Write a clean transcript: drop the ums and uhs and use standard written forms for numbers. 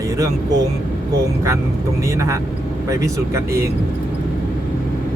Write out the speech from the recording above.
เรื่องโกงกันตรงนี้นะฮะไปพิสูจน์กันเอง